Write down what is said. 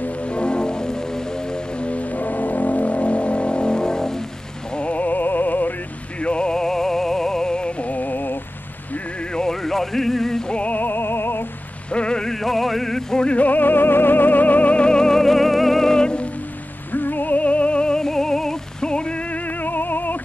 Pari siamo, io la lingua, egli ha il pugnale. L'uomo son io.